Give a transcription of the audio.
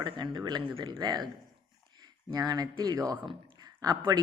கண்டு விளங்குதல் தான் அது ஞானத்தில் யோகம். அப்படி.